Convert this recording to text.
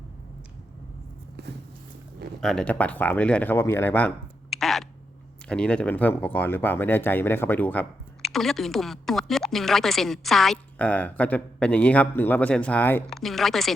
เดี๋ยวจะปัดขวาไปเรื่อยๆนะครับว่ามีอะไรบ้าง Add. อันนี้น่าจะเป็นเพิ่มอุปกรณ์หรือเปล่าไม่แน่ใจไม่ได้เข้าไปดูครับ ตัวเลือกอื่นปุ่มตัวเลือก100%ซ้าย ก็จะเป็นอย่างนี้ครับ100%ซ้าย 100%